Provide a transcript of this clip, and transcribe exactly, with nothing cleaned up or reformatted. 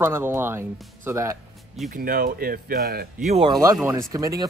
Front of the line so that you can know if uh, you or a loved one is committing a